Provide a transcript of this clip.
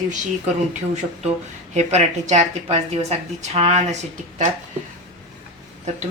दिवशी करून ठेवू शकतो. हे पराठे 4 ते 5 दिवस अगदी छान असे टिकतात. तर तुम्ही